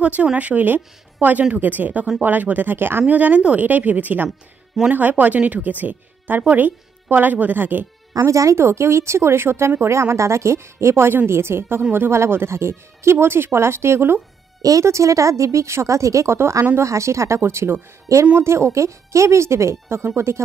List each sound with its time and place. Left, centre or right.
0.0 s speech: centre
8.3 s speech: right
14.6 s a woman's voice: right